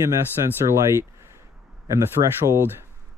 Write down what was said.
EMS sensor light and the threshold.